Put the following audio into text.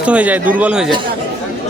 হয়ে যায়, দুর্বল হয়ে যায়।